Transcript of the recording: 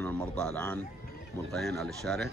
المرضى الآن ملقيين على الشارع.